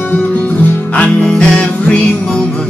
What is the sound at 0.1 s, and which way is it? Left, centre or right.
Music, left.